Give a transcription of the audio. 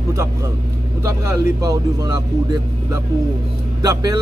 Nou t ap pran l. Nou ta prale pa devan lakou dapèl.